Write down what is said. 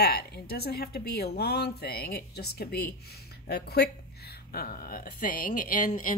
It doesn't have to be a long thing. It just could be a quick thing. And